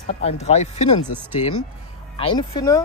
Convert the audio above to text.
Hat ein Drei-Finnen-System. Eine Finne.